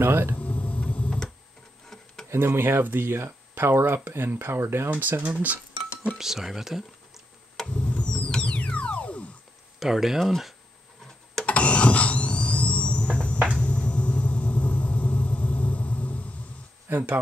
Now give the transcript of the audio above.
Not. And then we have the power up and power down sounds. Oops, sorry about that. Power down. And power.